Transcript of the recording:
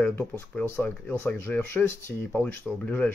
Допуск по ILSAC GF6 и получит его в ближайшее.